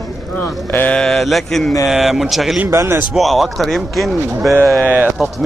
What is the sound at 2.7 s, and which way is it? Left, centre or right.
Speech, right.